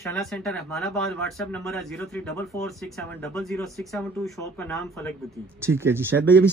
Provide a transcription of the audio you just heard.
शाला centre Rahmanabad. WhatsApp number है 03446700672। Shop का नाम फलक बुटीक। ठीक है जी। शायद भाई अभी।